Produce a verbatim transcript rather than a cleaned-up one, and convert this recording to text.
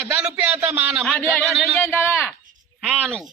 હજાર રૂપિયા હતા માના. આ બે હજાર થઈ ગયા ને તારા. હા નું.